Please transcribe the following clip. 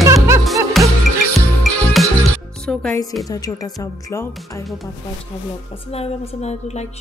So guys, ये था छोटा सा vlog. I hope आपको आज का व्लॉग पसंद आएगा। पसंद आया तो लाइक।